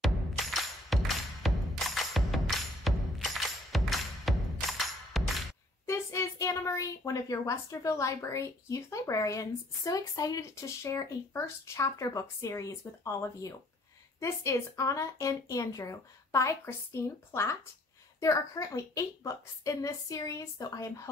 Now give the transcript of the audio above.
This is Anna Marie, one of your Westerville Library youth librarians, so excited to share a first chapter book series with all of you. This is Anna and Andrew by Christine Platt. There are currently 8 books in this series, though I am